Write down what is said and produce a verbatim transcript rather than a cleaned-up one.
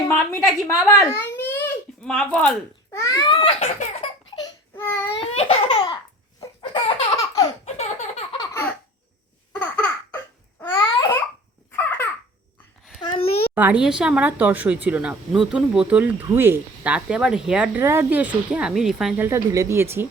মাম্মিটা কি মা বল, মা বল। বাড়ি এসে আমার আর তর সইছিল না। নতুন বোতল ধুয়ে তাতে আবার হেয়ার ড্রায়ার দিয়ে শুকিয়ে আমি রিফাইন তেলটা ঢেলে দিয়েছি।